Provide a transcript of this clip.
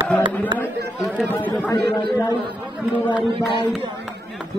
यसको फाइदा चिनेबारीलाई, चिनेबारी 22।